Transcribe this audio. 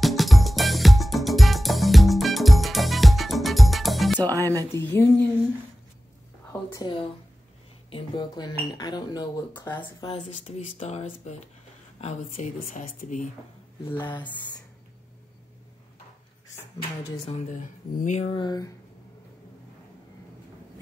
So I am at the Union Hotel in Brooklyn, and I don't know what classifies as 3 stars, but I would say this has to be less smudges on the mirror.